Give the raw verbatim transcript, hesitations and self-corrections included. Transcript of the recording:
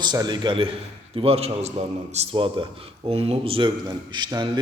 Səliqəli divar kağızlarından istifadə olunub, zövqlə işlənilib.